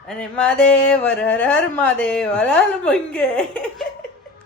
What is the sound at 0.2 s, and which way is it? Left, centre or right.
Speech, centre.